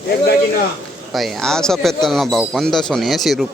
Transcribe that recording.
ભાઈ, આ સફેદ તલનો ભાવ 1580 રૂપિયા.